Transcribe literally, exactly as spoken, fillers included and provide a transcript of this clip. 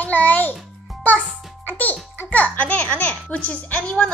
靚女，boss, auntie, uncle. 阿妹阿妹，which is anyone.